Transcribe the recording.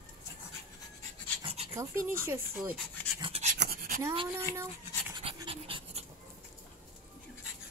Go finish your food. No, no, no.